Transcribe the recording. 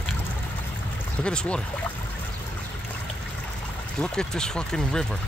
Look at this water. Look at this fucking river.